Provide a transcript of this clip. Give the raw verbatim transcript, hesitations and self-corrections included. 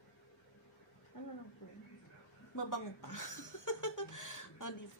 Ano lang po? Mabango pa. Ah, di